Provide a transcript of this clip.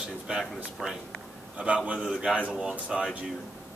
Back in the spring about whether the guys alongside you